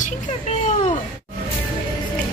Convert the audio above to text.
Tinkerbell.